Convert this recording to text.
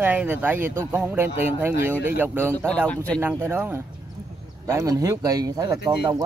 Đây là tại vì tôi cũng không đem tiền theo nhiều, đi dọc đường tới đâu tôi xin ăn tới đó mà. Tại mình hiếu kỳ thấy bà con đông quá.